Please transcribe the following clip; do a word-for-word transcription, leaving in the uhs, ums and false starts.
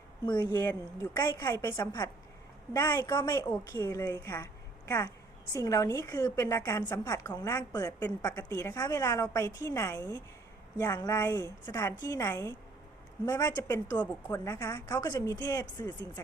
มือเย็นอยู่ใกล้ใครไปสัมผัส ได้ก็ไม่โอเคเลยค่ะค่ะ สิ่งเหล่านี้คือเป็นอาการสัมผัสของร่างเปิดเป็นปกตินะคะ เวลาเราไปที่ไหน อย่างไรสถานที่ไหน ไม่ว่าจะเป็นตัวบุคคลนะคะ เขาก็จะมีเทพสื่อสิ่งศัก